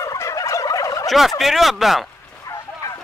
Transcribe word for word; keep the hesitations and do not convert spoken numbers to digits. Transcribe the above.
Чё, вперед дам?